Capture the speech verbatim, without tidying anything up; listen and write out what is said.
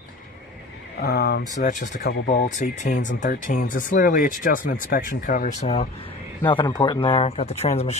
Um, so that's just a couple bolts, eighteens and thirteens. It's literally, it's just an inspection cover, so nothing important there. Got the transmission.